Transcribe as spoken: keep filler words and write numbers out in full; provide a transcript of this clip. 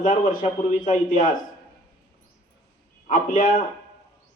हजार वर्षापूर्वीचा इतिहास आपल्या.